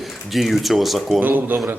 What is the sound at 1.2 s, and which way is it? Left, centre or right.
Speech, right.